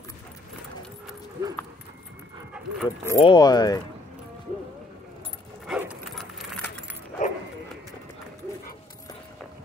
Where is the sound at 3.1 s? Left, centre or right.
Left.